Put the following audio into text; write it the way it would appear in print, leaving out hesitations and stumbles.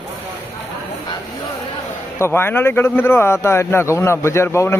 તો ફાઇનલી ખેડૂત મિત્રો, આ હતા આજના ઘઉંના બજાર ભાવને.